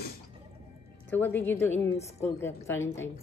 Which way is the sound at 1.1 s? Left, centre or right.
Centre.